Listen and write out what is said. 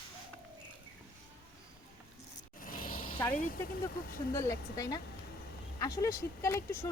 চারিদিকটা কিন্তু খুব সুন্দর লাগছে, তাই না? আসলে শীতকালে একটু।